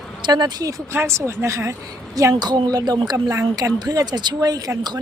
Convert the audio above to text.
เจ้าหน้าที่ทุกภาคส่วนนะคะ ยังคงระดมกำลังกันเพื่อจะช่วยกันค้น